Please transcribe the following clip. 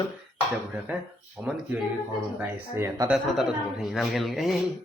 তেতিয়া বঢ়িয়াকৈ অকণমান কিবা কিবি কৰোঁ গাইছ। এয়া তাতে থাকোঁ, তাতে থাকোঁ, সেই নালাগে নালাগে, এই।